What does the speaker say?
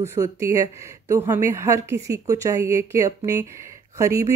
होती है। तो हमें हर किसी को चाहिए कि अपने करीबी।